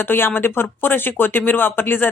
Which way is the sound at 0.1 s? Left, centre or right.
Left.